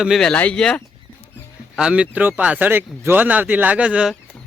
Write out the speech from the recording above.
અમે વહેલા આવી ગયા. આ મિત્રો, પાછળ એક ઝોન આવતી લાગે છે.